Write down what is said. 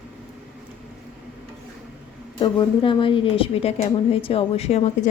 তো বন্ধুরা, আমার এই রেসিপিটা কেমন হয়েছে অবশ্যই আমাকে।